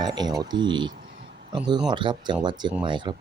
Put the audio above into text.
แอ่วตี้อำเภอฮอดครับ จังหวัดเจียงใหม่ครับ